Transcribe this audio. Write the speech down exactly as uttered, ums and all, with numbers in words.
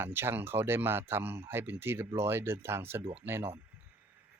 ช่างเขาได้มาทำให้เป็นที่เรียบร้อยเดินทางสะดวกแน่นอน